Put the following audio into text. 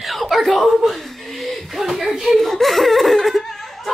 Or go to your table.